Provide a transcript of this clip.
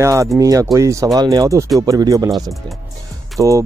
आदमी या कोई सवाल नया हो तो उसके ऊपर वीडियो बना सकते हैं। तो।